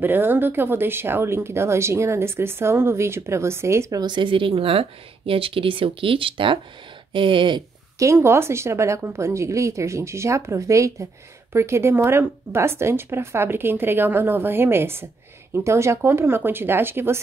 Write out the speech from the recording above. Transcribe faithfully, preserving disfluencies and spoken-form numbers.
Lembrando que eu vou deixar o link da lojinha na descrição do vídeo pra vocês, pra vocês irem lá e adquirir seu kit, tá? É, quem gosta de trabalhar com pano de glitter, gente, já aproveita, porque demora bastante pra fábrica entregar uma nova remessa. Então, já compra uma quantidade que você